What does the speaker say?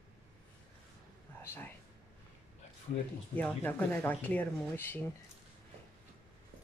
Daar is hy. Ek voel net ons moet hier Ja, nou kan hy daai kleure mooi sien.